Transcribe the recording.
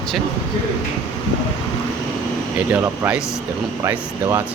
এটা হলো প্রাইস, দেখুন প্রাইস দেওয়া আছে।